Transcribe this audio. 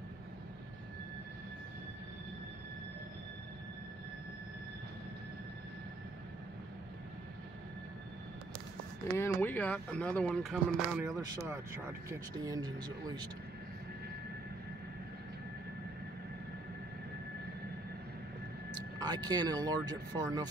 And we got another one coming down the other side. Try to catch the engines at least. I can't enlarge it far enough.